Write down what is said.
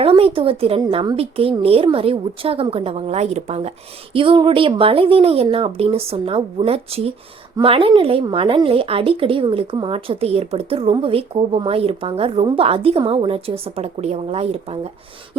தலைமைத்துவ திறன், நம்பிக்கை, நேர்மறை உற்சாகம் கொண்டவங்களா இருப்பாங்க. இவங்களுடைய பலவீனம் என்ன அப்படின்னு சொன்னா உணர்ச்சி, மனநிலை அடிக்கடி இவங்களுக்கு மாற்றத்தை ஏற்படுத்தும். ரொம்பவே கோபமாக இருப்பாங்க. ரொம்ப அதிகமாக உணர்ச்சி வசப்படக்கூடியவங்களா இருப்பாங்க.